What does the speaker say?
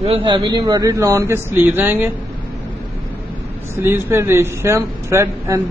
Heavily embroidered lawn के sleeves आएंगे, sleeves पे रेशम थ्रेड एंड।